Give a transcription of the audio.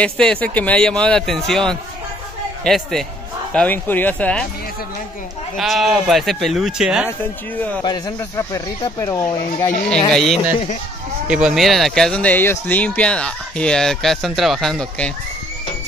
Este es el que me ha llamado la atención. Este. Está bien curioso, ¿eh? A mí ese blanco. Ah, parece peluche, ¿eh? Ah, están chidos. Parecen nuestra perrita, pero en gallina. En gallina. Y pues miren, acá es donde ellos limpian y acá están trabajando, ¿qué?